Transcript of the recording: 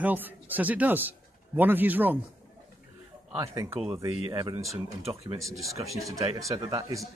Health says it does. One of you's wrong. I think all of the evidence and documents and discussions to date have said that that isn't